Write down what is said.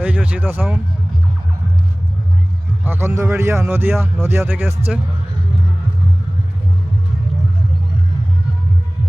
এই যে চিতা সাউন্ড, আকন্দবেড়িয়া, নদিয়া, নদিয়া থেকে এসছে।